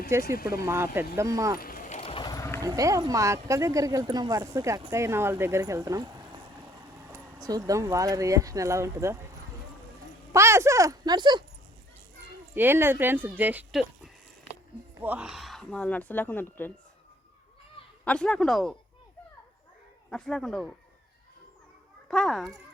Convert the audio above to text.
వచ్చేసి ఇప్పుడు మా పెద్దమ్మ అంటే మా అక్క దగ్గరికి వెళ్తున్నాం. వరుసకి అక్క అయిన వాళ్ళ దగ్గరికి వెళ్తున్నాం. చూద్దాం వాళ్ళ రియాక్షన్ ఎలా ఉంటుందో. పాసు నడుసు. ఏం లేదు ఫ్రెండ్స్, జస్ట్ మా నడచలేకుందంట ఫ్రెండ్స్. నడచలేకుండా నడచలేకుండా పా.